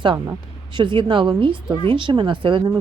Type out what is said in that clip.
Сана, що з'єднало місто з іншими населеними.